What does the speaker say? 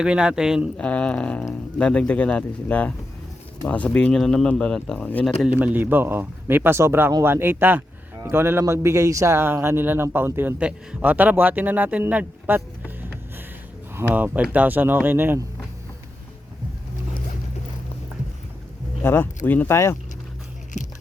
Gagawin natin, dadagdagan natin sila. Baka sabihin nyo na naman, barat ako. Gawin natin 5,000. Oh. May pasobra akong 1,800 ha. Ikaw na lang magbigay sa kanila ng paunti-unti. O tara, buhatin na natin, Nard. Pat. Oh, 5,000 okay na yun. Tara, uwi na tayo.